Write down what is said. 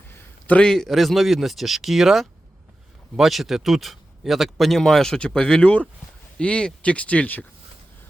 Три різновидності: шкіра. Бачите, тут, я так розумію, що типа велюр і текстильчик.